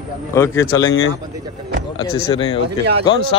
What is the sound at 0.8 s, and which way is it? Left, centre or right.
Speech, left.